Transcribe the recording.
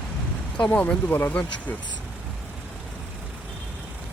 Tamamen dubalardan çıkıyoruz.